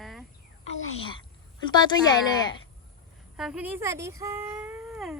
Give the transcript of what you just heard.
อะไรอ่ะ มันปลาตัวใหญ่เลยอ่ะ สำหรับที่นี้สวัสดีค่ะ